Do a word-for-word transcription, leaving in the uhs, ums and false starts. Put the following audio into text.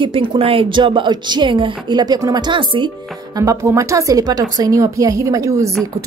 Keeping kunaye Job Ochieng, ila pia kuna Matasi ambapo Matasi alipata kusainiwa pia hivi majuzi.